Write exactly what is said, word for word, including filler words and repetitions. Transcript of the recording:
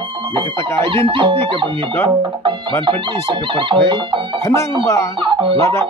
Ya kata ka identity ke bangidon ban pen is ke perthai khanang ba lada.